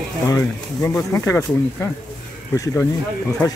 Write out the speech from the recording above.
아, 이건 뭐 상태가 좋으니까 보시더니 더 사시.